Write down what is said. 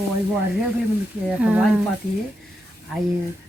అదిగో ఆ రేకుల మీదకి అట్లా వాలిపోతాయి అవి.